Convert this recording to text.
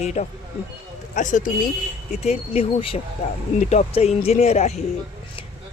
असं तुम्ही तिथे लिहू शकता. मी टॉपचा इंजिनियर आहे.